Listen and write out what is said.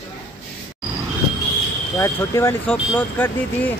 तो आज छोटी वाली शॉप क्लोज कर दी थी।